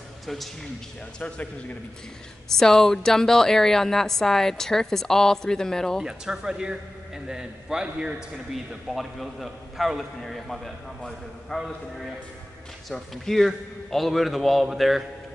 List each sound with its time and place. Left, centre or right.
2.5 s a woman's voice: centre
6.0 s a man's voice: centre
8.8 s a man's voice: centre
12.9 s a man's voice: centre